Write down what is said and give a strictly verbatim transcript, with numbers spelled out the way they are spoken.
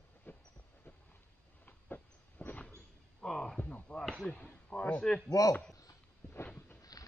Oh, non, pas assez. Pas assez. Wow.